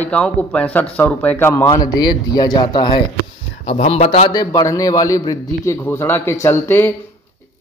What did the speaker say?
को 6500 रुपये का मानदेय दिया जाता है। अब हम बता दें, बढ़ने वाली वृद्धि के घोषणा के चलते।